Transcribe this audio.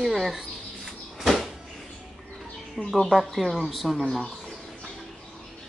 Rest. You'll go back to your room soon enough.